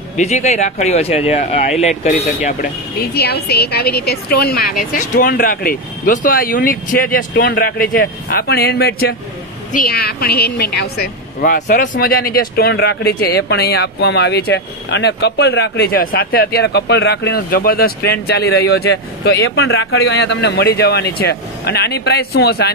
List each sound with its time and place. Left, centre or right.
0.2 s a woman's voice: left